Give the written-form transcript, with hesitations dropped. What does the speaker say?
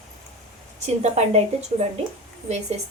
చింతపండు అయితే చూడండి వేసేస్తాను.